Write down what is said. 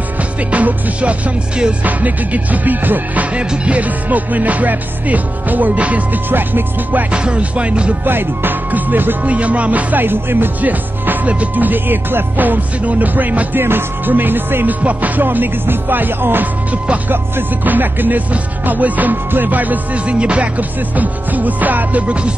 Sticking hooks and sharp tongue skills. Nigga, get your beat broke and prepare to smoke when I grab the steel. My word against the track mixed with wax turns vinyl to vital. Cause lyrically I'm homicidal images. Slither through the ear cleft form, sit on the brain, my damage remain the same as Puffy Charm. Niggas need firearms to fuck up physical mechanisms. My wisdom, plant viruses in your backup system. Suicide, lyrical.